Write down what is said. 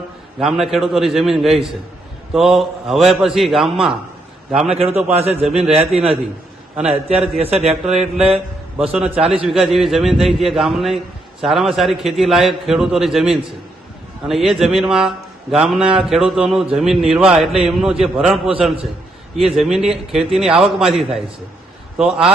ગામના ખેડૂતોની જમીન ગઈ છે. તો હવે પછી ગામમાં ગામના ખેડૂતો પાસે જમીન રહેતી નથી અને અત્યારે 63 હેક્ટર એટલે 240 વીઘા જેવી જમીન થઈ, જે ગામની સારામાં સારી ખેતી લાયક ખેડૂતોની જમીન છે. અને એ જમીનમાં ગામના ખેડૂતોનું જમીન નિર્વાહ એટલે એમનું જે ભરણ પોષણ છે એ જમીનની ખેતીની આવકમાંથી થાય છે. તો આ